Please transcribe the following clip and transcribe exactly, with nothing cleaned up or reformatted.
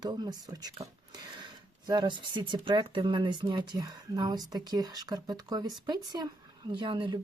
До мисочка. Зараз всі ці проекти в мене зняті на ось такі шкарпеткові спиці. Я не люблю.